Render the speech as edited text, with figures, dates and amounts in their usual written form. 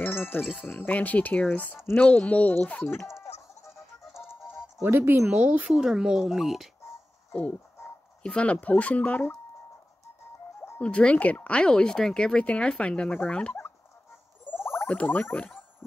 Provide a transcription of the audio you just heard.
I got 37 Banshee tears. No mole food. Would it be mole food or mole meat? Oh, he found a potion bottle? Well, drink it. I always drink everything I find on the ground. With the liquid.